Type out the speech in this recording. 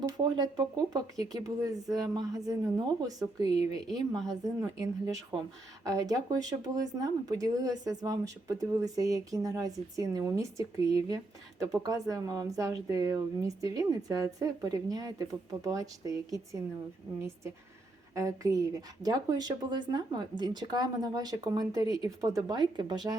Був огляд покупок, які були з магазину Новус у Києві і магазину English Home. Дякую, що були з нами. Поділилася з вами, щоб подивилися, які наразі ціни у місті Києві. То показуємо вам завжди в місті Вінниця, а це порівняєте, побачите, які ціни у місті Києві. Дякую, що були з нами. Чекаємо на ваші коментарі і вподобайки. Бажаємо.